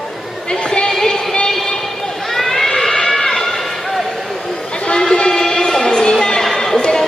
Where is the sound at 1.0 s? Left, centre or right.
Left.